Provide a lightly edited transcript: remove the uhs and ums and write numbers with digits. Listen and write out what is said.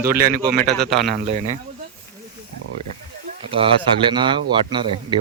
दोडली आणि कोमेटाचा ताण आणलं याने. बघूया. आता सगळ्यांना वाटणार आहे.